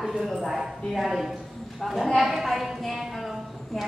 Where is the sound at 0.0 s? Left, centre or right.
Centre.